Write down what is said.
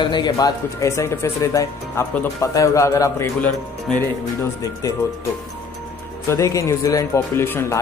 करने के बाद कुछ ऐसा इंटरफेस रहता है, आपको तो पता ही होगा अगर आप रेगुलर मेरे वीडियोस देखते हो तो। सो देखिए New Zealand population.